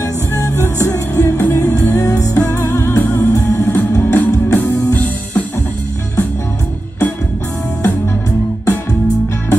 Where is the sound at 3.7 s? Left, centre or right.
Left.